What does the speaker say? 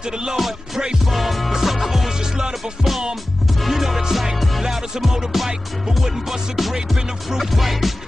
To the Lord, pray for 'em. But some fools just love to perform. You know the type, loud as a motorbike, but wouldn't bust a grape in a fruit bite.